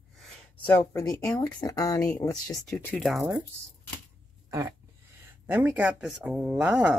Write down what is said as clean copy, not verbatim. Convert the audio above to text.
So for the Alex and Ani, let's just do $2. All right. Then we got this love.